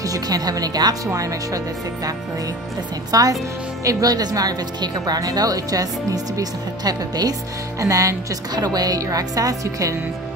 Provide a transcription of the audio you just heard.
Because you can't have any gaps. You want to make sure that it's exactly the same size. It really doesn't matter if it's cake or brownie though, it just needs to be some type of base, and then just cut away your excess. You can